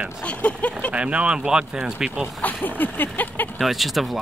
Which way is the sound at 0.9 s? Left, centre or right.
Centre.